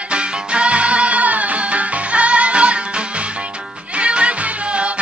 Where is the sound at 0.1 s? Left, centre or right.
Right.